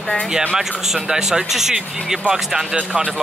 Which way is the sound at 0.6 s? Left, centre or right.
Centre.